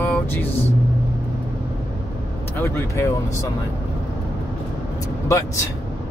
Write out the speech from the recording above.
Jesus. I look really pale in the sunlight. But